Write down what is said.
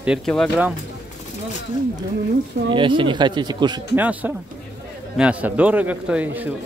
1 килограмм. Если не хотите кушать мясо, мясо дорого, кто если.